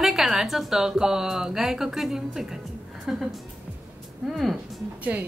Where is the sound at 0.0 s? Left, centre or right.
Centre.